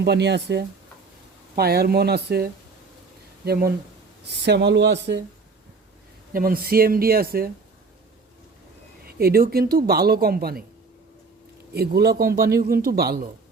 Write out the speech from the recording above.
Company আছে, ফায়ারমন আছে, যেমন শ্যামালো আছে, যেমন সিএমডি আছে, এটাও কিন্তু ভালো কোম্পানি। এগুলো কোম্পানিও কিন্তু ভালো।